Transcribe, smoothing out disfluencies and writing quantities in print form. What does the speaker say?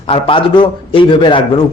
আর পা দুটো এইভাবে রাখবেন।